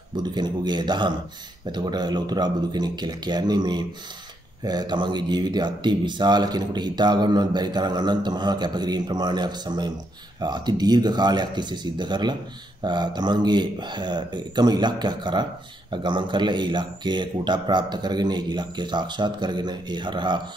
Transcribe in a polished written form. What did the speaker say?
බුදු කෙනෙකුගේ දහම. එතකොට ලෞතර බුදු කෙනෙක් කියලා කියන්නේ මේ තමන්ගේ ජීවිතය අති විශාල කෙනෙකුට හිතා ගන්නවත් බැරි තරම් අනන්ත මහා කැපකිරීම ප්‍රමාණයක් සමය අති දීර්ඝ කාලයක් තිස්සේ සිද්ධ කරලා තමන්ගේ එකම ඉලක්කයක් කරා ගමන් කරලා ඒ ඉලක්කය කූටප්‍රාප්ත කරගෙන ඒ ඉලක්කය සාක්ෂාත් කරගෙන ඒ හරහා.